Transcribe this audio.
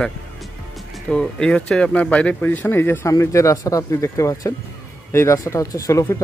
তো এই হচ্ছে আপনার বাইরের পজিশন। এই যে সামনের যে রাস্তাটা আপনি দেখতে পাচ্ছেন, এই রাস্তাটা হচ্ছে 16 ফিট।